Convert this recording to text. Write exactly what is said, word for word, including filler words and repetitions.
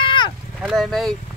Hello, mate.